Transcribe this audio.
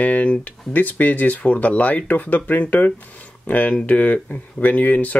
And this page is for the light of the printer, and when you insert